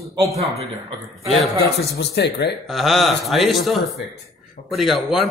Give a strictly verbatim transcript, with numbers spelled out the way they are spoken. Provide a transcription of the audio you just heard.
Oh, pound right there. Okay. Yeah. That's what it's supposed to take, right? Aha. Ahí We're está. Perfect. What do you got? One.